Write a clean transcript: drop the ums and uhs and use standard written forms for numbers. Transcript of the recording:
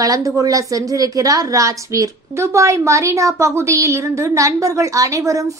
கலந்து கொள்ள சென்றிருக்கிறார் ராஜ்வீர். துபாய் மரீனா பகுதியில் இருந்து நண்பர்கள் அனைவரும்